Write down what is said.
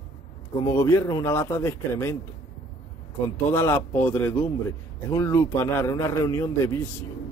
Como gobierno es una lata de excremento, con toda la podredumbre. Es un lupanar, una reunión de vicios.